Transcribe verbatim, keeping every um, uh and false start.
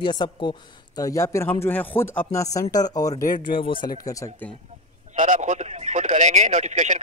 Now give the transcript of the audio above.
दिया सबको, तो या फिर हम जो है ख़ुद अपना सेंटर और डेट जो है वो सेलेक्ट कर सकते हैं? सर, आप खुद खुद करेंगे नोटिफिकेशन।